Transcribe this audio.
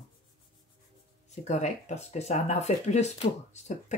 C'est correct parce que ça en fait plus pour ce.